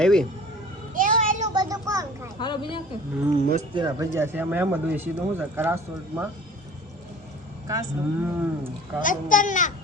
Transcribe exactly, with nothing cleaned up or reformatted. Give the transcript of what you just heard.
આવી. એવું એટલું બધું કોણ ખાય? હાલો બીજા કે. હમ મસ્તીના ભજીયા છે. એમાં એમ જ હોય સીધું શું છે કરાસોટમાં. કાસ. હમ. લસણના.